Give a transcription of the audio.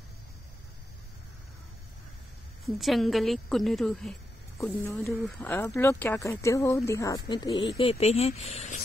जंगली कुनरू है, कुन्नरू। आप लोग क्या कहते हो? देहात में तो यही कहते हैं।